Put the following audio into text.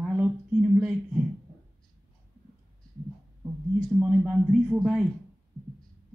Daar loopt Keenan Blake. Ook die is de man in baan 3 voorbij.